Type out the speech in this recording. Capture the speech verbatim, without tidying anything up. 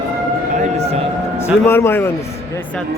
Hayırlısı abi. Sizin var mı hayvanınız? Ben sattım.